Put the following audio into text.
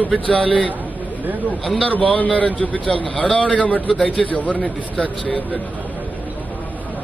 చూపించాలి, అందరు బాగున్నారని చూపించాలని హడావుడిగా మటుకు దయచేసి ఎవరిని డిశ్చార్జ్ చేయొద్దండి.